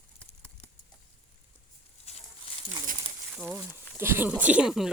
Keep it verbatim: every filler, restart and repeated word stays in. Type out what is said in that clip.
โอ้ยแกงจิ้ม.